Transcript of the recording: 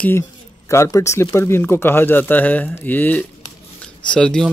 की carpet slipper भी इनको कहा जाता है। ये सर्दियों।